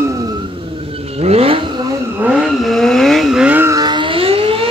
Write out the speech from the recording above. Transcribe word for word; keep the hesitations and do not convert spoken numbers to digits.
(no speech)